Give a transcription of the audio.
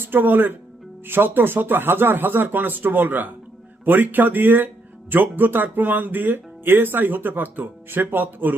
কনস্টেবলের শত শত হাজার হাজার কনস্টেবলরা পরীক্ষা দিয়ে যোগ্যতার প্রমাণ দিয়ে এএসআই হতে পারত, সে পথ।